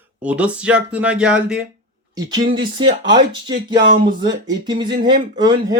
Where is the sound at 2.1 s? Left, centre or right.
Centre.